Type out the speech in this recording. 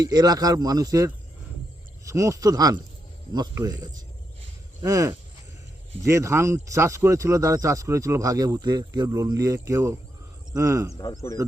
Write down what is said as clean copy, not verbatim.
এলাকার মানুষের সমস্ত ধান নষ্ট হয়ে গেছে। হ্যাঁ, যে ধান চাষ করেছিল, তারা চাষ করেছিল ভাগে ভূতে, কেউ লোন নিয়ে, কেউ হ্যাঁ। তো।